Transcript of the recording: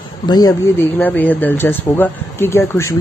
भाई अब ये देखना बेहद दिलचस्प होगा कि क्या खुशबू।